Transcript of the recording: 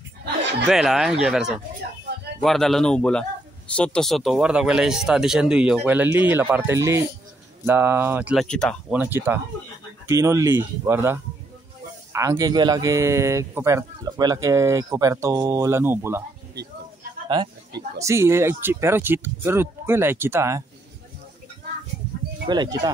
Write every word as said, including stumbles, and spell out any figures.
Bella, eh, Jefferson? Guarda la nuvola. Sotto sotto, guarda quella che sta dicendo io, quella lì, la parte lì, la, la città, una città. Fino lì, guarda. Anche quella che coperto, quella che è coperto la nuvola. Piccola. Eh? Piccola. Sì, è, però, però quella è città, eh. Quella è città.